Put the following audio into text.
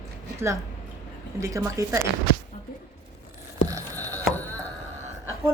Wait lang. Hindi ka makita eh. Okay. Ako.